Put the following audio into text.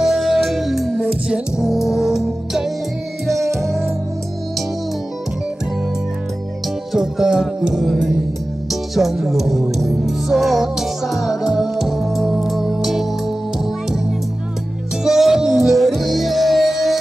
Một chén buồn cay đắng cho ta cười trong nỗi xót xa đau. Giọt lệ đi.